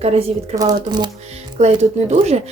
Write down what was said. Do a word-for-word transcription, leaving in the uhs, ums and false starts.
Разів відкривала, тому клей тут не дуже.